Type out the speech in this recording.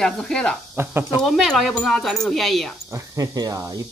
是黑的，这我卖了也不能让赚那个便宜。哎呀，一。